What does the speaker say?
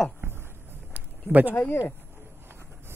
बच है ये।